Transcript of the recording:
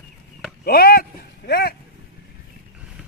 Good! Yeah!